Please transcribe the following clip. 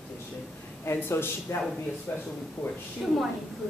Petition. And so that will be a special report. Good morning.